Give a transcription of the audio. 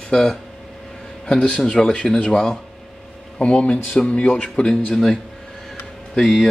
Henderson's relish in as well. I'm warming some Yorkshire puddings in the